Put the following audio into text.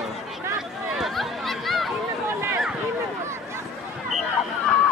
In med bollen! In med bollen!